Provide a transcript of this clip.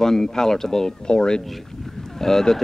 Unpalatable porridge that